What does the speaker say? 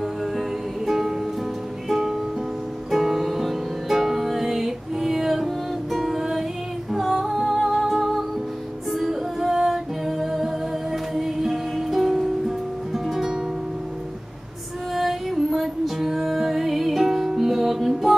Còn lại tiếng cười khóc giữa đời. Dưới mặt trời một.